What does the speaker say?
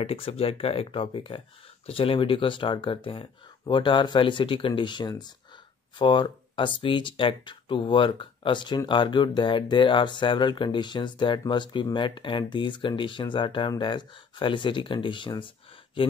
Subject का एक topic है। तो चलें, video को start करते हैं। What are felicity conditions? For a speech act to work, Austin argued that there are several conditions that must be met and these conditions are termed as felicity conditions. यानी